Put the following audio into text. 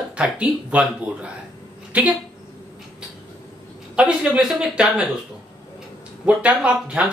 31 बोल रहा है, ठीक है। अब इस रेगुलेशन में एक टर्म है दोस्तों, वो टर्म आप ध्यान।